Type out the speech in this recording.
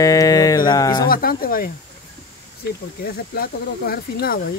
Hizo bastante, vaya. Sí, porque ese plato creo que va a ser finado ahí.